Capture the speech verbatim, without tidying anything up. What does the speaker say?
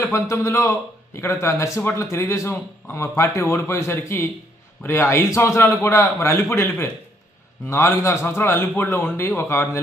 పంతొమ్మిదిలో ఇక్కడ త- నర్సీపట్నం తెలుగుదేశం ఆ, పార్టీ ఓడిపోయేసరికి మరి ఐదు సంవత్సరాలు కూడా మరి అల్లిపూడి వెళ్ళిపోయారు. నాలుగున్నర సంవత్సరాలు అల్లిపూడిలో ఉండి ఒక ఆరు నెలలు.